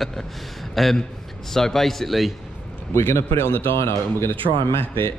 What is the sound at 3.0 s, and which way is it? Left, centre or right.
Speech, left.